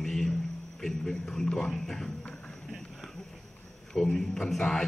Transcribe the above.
นี้เป็นเบื้องต้นก่อนนะครับ ผมพรรษา